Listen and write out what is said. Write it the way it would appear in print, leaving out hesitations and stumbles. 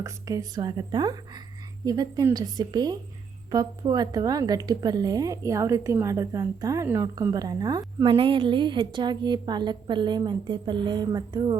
ಬಾಕ್ಸ್ಗೆ ಸ್ವಾಗತ. ಇವತ್ತಿನ ರೆಸಿಪಿ ಪಪ್ಪು ಅಥವಾ ಗಟ್ಟಿ ಪಲ್ಯ ಯಾವ ರೀತಿ ಮಾಡೋದು ಅಂತ ನೋಡ್ಕೊಂಬರೋಣ. ಮನೆಯಲ್ಲಿ ಹೆಚ್ಚಾಗಿ ಪಾಲಕ್ ಪಲ್ಯ, ಮೆಂತ್ಯ ಪಲ್ಯ ಮತ್ತು